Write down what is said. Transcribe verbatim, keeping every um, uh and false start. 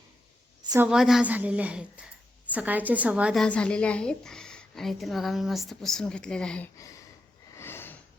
सव्वा दहा झालेले आहेत, सकाळचे सव्वा दहा झालेले आहेत. आणि इथे बघा, मी मस्त पुसून घेतलेलं आहे.